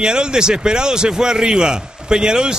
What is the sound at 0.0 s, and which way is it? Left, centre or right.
A man's voice, centre.